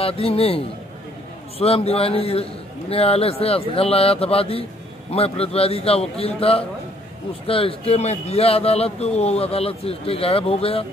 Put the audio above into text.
वादी ने ही स्वयं दीवानी न्यायालय से स्थगन लाया था वादी, मैं प्रतिवादी का वकील था, उसका स्टे मैं दिया अदालत को, वो अदालत से स्टे गायब हो गया।